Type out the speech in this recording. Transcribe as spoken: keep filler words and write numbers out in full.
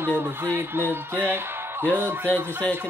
To the seat, jack. Good, sexy, sexy.